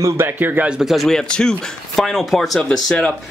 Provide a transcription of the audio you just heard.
Move back here, guys, because we have two final parts of the setup.